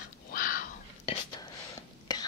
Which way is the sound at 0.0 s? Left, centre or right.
Left.